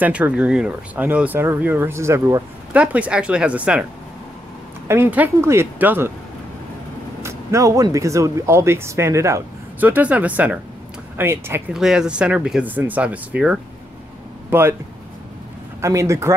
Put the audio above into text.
Center of your universe. I know the center of your universe is everywhere, but that place actually has a center. I mean, technically it doesn't. No, it wouldn't, because it would all be expanded out. So it doesn't have a center. I mean, it technically has a center because it's inside of a sphere, but I mean, the